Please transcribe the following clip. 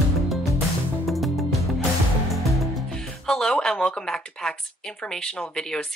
Hello and welcome back to PACT's informational video